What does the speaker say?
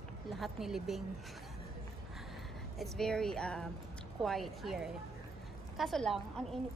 Lahat nilibing. It's very quiet here. Kaso lang, ang init.